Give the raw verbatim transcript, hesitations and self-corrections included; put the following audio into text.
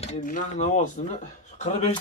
Endi narx navosini qirq besh.